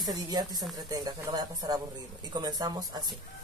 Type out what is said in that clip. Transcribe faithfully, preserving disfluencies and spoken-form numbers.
Se divierta y se entretenga, que no vaya a pasar aburrido. Y comenzamos así.